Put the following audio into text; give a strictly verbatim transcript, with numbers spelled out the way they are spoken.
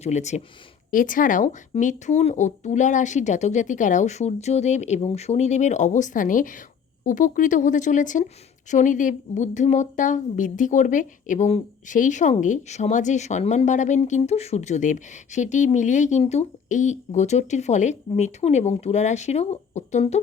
চলেছে। এছাড়াও মিথুন ও তুলা রাশির জাতক জাতিকারাও সূর্যদেব এবং শনিদেবের অবস্থানে উপকৃত হতে চলেছেন। শনিদেব বুদ্ধিমত্তা বৃদ্ধি করবে এবং সেই সঙ্গে সমাজে সম্মান বাড়াবেন কিন্তু সূর্যদেব। সেটি মিলিয়েই কিন্তু এই গোচরটির ফলে মিথুন এবং তুলা রাশিরও অত্যন্ত।